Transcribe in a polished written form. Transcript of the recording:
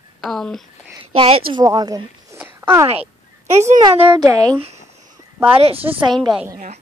Yeah, it's vlogging. Alright, it's another day, but it's the same day, you know.